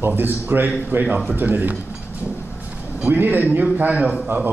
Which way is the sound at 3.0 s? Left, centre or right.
Right.